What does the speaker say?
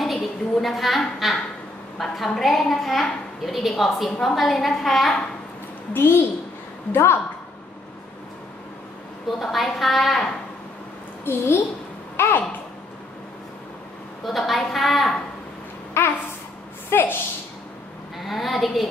ให้เด็กๆดูนะคะอ่ะบัตรคำแรกนะคะ เดี๋ยวเด็กๆออกเสียงพร้อมกันเลยนะคะ D. Dog. ตัวต่อไปค่ะ E. Egg. ตัวต่อไปค่ะ F. Fish. เด็ก